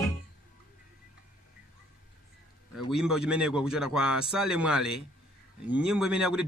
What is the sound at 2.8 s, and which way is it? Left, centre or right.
A man's voice, centre.